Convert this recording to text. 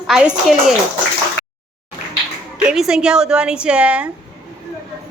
આયુષ કે લીએ. કેવી સંખ્યા શોધવાની છે?